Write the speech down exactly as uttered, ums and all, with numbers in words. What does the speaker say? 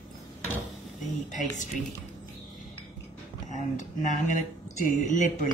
The pastry, and now I'm going to do liberally.